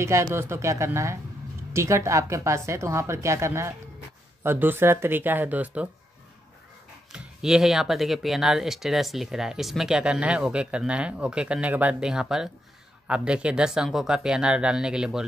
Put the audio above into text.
तरीका है दोस्तों, क्या करना है, टिकट आपके पास है तो वहाँ पर क्या करना है। और दूसरा तरीका है दोस्तों ये है, यहाँ पर देखिए PNR status लिख रहा है, इसमें क्या करना है, ओके करना है। ओके करने के बाद यहाँ पर आप देखिए 10 अंकों का PNR डालने के लिए बोल।